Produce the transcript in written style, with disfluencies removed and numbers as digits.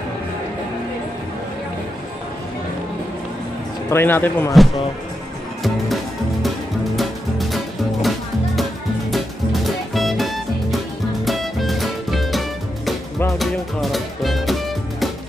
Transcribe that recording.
So, try natin pumasok. Bago yung character.